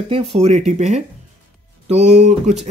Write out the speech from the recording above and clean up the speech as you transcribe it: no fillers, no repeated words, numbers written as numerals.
सकते हैं 480 पे है। तो कुछ।